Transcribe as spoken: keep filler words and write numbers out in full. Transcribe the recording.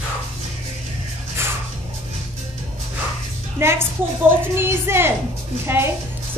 Next, pull both knees in, okay?